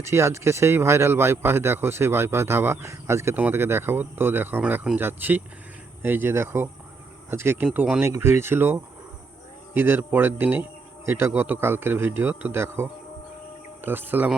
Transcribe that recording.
আজকে সেই viral bypass, দেখো সেই বাইপাস ধাবা আজকে তোমাদেরকে দেখাবো। তো দেখো আমরা এখন যাচ্ছি, এই যে দেখো আজকে কিন্তু অনেক ভিড় ছিল ঈদের পরের দিনে। এটা গতকালকের ভিডিও। তো দেখো, তো আসসালামু।